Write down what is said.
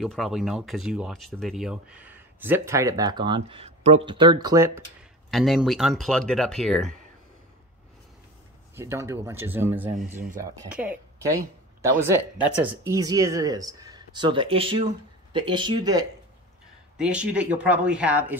You'll probably know because you watched the video. Zip tied it back on, broke the third clip, and then we unplugged it up here. Don't do a bunch of zooms in, zooms out. Okay. Okay, that was it. That's as easy as it is. So the issue that you'll probably have is